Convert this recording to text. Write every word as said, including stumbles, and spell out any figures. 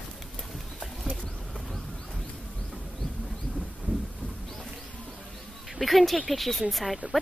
We couldn't take pictures inside, but what